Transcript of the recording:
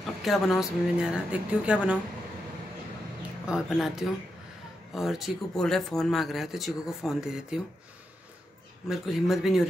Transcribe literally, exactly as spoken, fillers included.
अब क्या बनाऊँ समझ में नहीं आ रहा, देखती हूँ क्या बनाऊँ और बनाती हूँ। और चीकू बोल रहा है फ़ोन मांग रहा है, तो चीकू को फ़ोन दे देती हूँ। मेरे को हिम्मत भी नहीं हो रही।